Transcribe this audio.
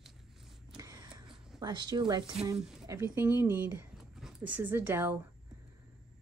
Last you a lifetime, everything you need. This is Adele.